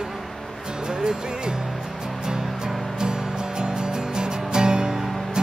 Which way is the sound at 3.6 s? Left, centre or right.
Right.